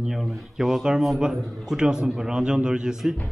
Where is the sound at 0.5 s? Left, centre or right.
Centre.